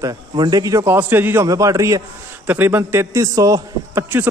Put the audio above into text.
है। वनडे की जो कॉस्ट है जी, जो हमें पड़ रही है तकरीबन 3325।